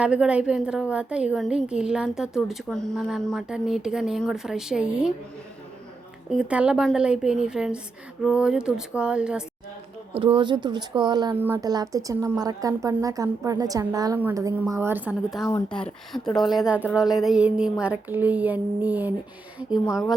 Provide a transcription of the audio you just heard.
అవి కూడా అయిపోయిన తర్వాత ఇగోండి ఇంక ఇల్లు అంతా తుడుచుకుంటున్నాను అనమాట నీట్గా. నేను కూడా ఫ్రెష్ అయ్యి ఇంక తెల్ల బండలు అయిపోయినాయి ఫ్రెండ్స్. రోజు తుడుచుకోవాల్సి రోజు తుడుచుకోవాలన్నమాట. లేకపోతే చిన్న మరక కనపడినా కనపడినా చండాలంగా ఉంటుంది. ఇంక మా వారు సనుగుతూ ఉంటారు, తుడవలేదా తుడవలేదా ఏంది మరకలు ఇవన్నీ అని. ఈ మగవాళ్ళు.